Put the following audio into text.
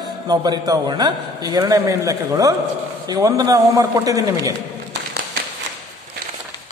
ನಾವು ಬರಿತಾ ಹೋಗೋಣ. ಈಗ ಎರಡನೇ ಮೇನ್ ಲೆಕ್ಕಗಳು. ಈಗ ಒಂದು ನಾವು ಹೋಮ್ವರ್ಕ್ ಕೊಟ್ಟಿದ್ದೀನಿ ನಿಮಗೆ.